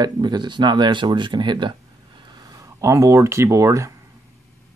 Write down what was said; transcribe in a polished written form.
Because it's not there, so we're just going to hit the onboard keyboard.